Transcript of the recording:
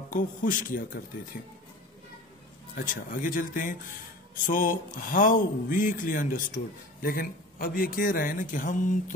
को खुश किया करते थे। अच्छा, आगे चलते हैं। So how weakly understood, लेकिन अब ये कह रहे हैं ना कि हम।